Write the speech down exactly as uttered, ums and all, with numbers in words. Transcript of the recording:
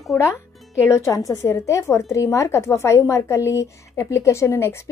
ಕೂಡ ಕೇಳೋ ಚಾನ್ಸಸ್ ಇರುತ್ತೆ for three mark ಅಥವಾ ಫೈವ್ ಮಾರ್ಕಲ್ಲಿ ರೆಪ್ಲಿಕೇಶನ್. ಎಕ್ಸ್ಪ್ಲೇನ್.